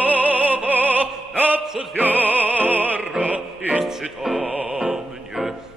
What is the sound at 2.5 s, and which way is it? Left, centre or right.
Music, right.